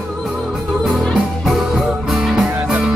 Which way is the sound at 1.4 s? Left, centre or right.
Centre.